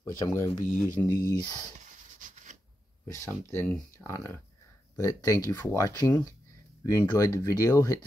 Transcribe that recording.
Which I'm going to be using these for something, I don't know. But thank you for watching. If you enjoyed the video, hit the